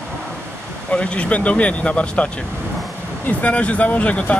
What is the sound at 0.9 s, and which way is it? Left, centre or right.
Speech, centre.